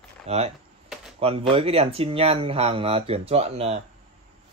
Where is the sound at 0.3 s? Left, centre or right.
Centre.